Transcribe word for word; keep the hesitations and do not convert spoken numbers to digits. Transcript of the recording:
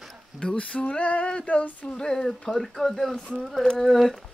देउसुरे देउसुरे फर्को देउसुरे।